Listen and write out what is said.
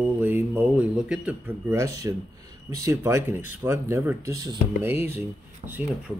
Holy moly, look at the progression. Let me see if I can explain. I've never, this is amazing. Seen a